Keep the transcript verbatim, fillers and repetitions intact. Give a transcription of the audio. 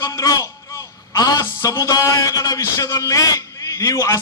ಬಂದ್ರು, ಆ ಸಮುದಾಯಗಳ ವಿಷಯದಲ್ಲಿ ನೀವು.